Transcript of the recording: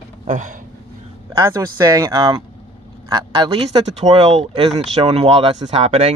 As I was saying, at least the tutorial isn't shown while this is happening.